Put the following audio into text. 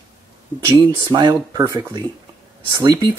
Jean smiled perfectly. Sleepy.